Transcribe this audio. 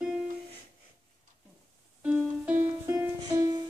(no speech)